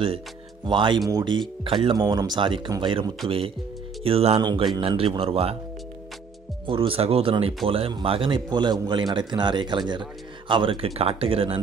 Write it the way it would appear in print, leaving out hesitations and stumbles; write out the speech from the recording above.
வாய் மூடி கள்ள மௌனம் சாதிக்கும் வைரமுத்துவே, இதுதான் உங்கள் நன்றி உணர்வா? ஒரு சகோதரனைப் போல மகனைப் போல உங்களை நடத்தினாரே கலைஞர், அவருக்கு காட்டுகிற நன்றி.